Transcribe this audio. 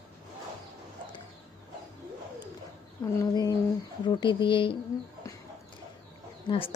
অন্যদিন রুটি দিয়েই নাস্তা।